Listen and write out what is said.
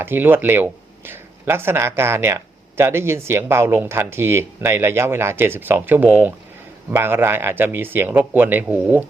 ที่รวดเร็ว ลักษณะอาการเนี่ยจะได้ยินเสียงเบาลงทันทีในระยะเวลา 72 ชั่วโมง บางรายอาจจะมีเสียงรบกวนในหู